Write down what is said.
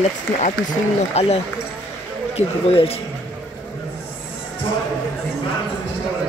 Letzten Atemzügen noch alle gebrüllt.